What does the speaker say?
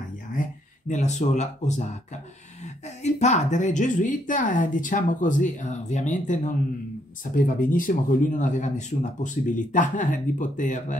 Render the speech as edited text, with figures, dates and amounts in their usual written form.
Nella sola Osaka. Il padre gesuita, diciamo così, ovviamente non sapeva benissimo che lui non aveva nessuna possibilità di poter